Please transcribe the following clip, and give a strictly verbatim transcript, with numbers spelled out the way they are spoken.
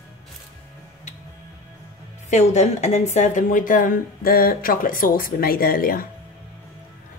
Fill them and then serve them with um, the chocolate sauce we made earlier.